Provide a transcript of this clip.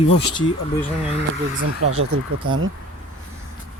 Możliwości obejrzenia innego egzemplarza, tylko ten.